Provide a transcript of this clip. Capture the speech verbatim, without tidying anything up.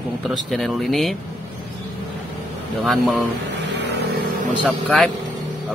Dukung terus channel ini dengan mensubscribe.